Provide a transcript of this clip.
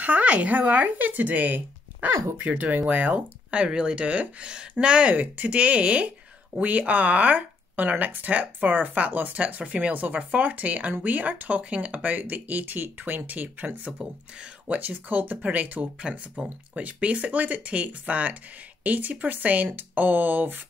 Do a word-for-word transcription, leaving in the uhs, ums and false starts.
Hi, how are you today? I hope you're doing well. I really do. Now, today we are on our next tip for fat loss tips for females over forty, and we are talking about the eighty twenty principle, which is called the Pareto principle, which basically dictates that eighty percent of